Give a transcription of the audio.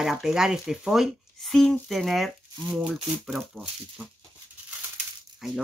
Para pegar este foil sin tener multipropósito. Ahí lo